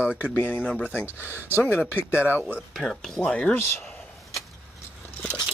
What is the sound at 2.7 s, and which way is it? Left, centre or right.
Speech, centre.